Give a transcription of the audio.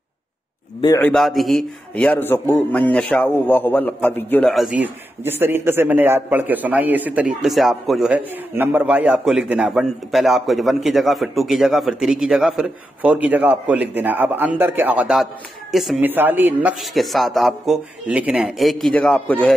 बिइबादिही यरज़ुक़ु मन यशाउ व हुवल क़विय्युल अज़ीज़। जिस तरीके से मैंने आयत पढ़ के सुनाई है इसी तरीके से आपको जो है नंबर वाई आपको लिख देना है। 1 पहले आपको 1 की जगह, फिर 2 की जगह, फिर 3 की जगह, फिर 4 की जगह आपको लिख देना है। अब अंदर के आदाद इस मिसाली नक्श के साथ आपको लिखने हैं। 1 की जगह आपको जो है।